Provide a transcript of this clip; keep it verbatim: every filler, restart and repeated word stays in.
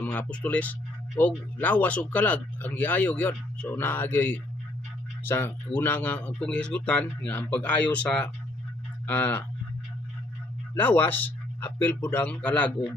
Mga apostoles og lawas ug kalag ang giayo gyud. So naa gyud sa una nga akong gihisgutan nga ang pag-ayo sa uh, lawas apil pud ang kalag ug.